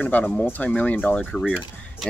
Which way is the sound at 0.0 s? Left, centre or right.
Left.